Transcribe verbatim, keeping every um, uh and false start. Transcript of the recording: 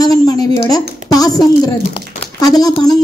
கணவன் மனைவியோட பாசம்ங்கிறது. அதெல்லாம் பணம்.